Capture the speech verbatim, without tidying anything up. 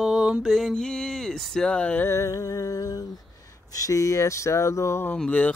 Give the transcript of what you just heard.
בין ישראל, שיהיה שלום.